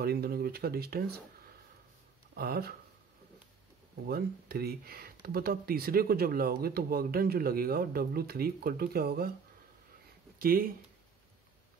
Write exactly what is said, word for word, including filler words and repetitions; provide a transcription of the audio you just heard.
और इन दोनों के बीच का distance are one three. तो बताओ तीसरे को जब लाओगे तो वर्क डन जो लगेगा W three equal to क्या होगा, के।